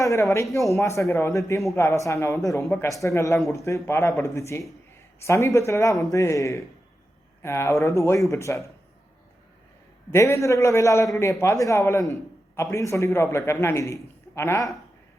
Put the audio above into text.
ஆகிற வரைக்கும் உமாசங்கரை வந்து திமுக அரசாங்கம் வந்து ரொம்ப கஷ்டங்கள்லாம் கொடுத்து பாடாப்படுத்துச்சு. சமீபத்தில் தான் வந்து அவர் வந்து ஓய்வு பெற்றார். தேவேந்திரகுல வேளாளர்களுடைய பாதுகாவலன் அப்படின்னு சொல்லிக்கிறாப்புல கருணாநிதி. ஆனால்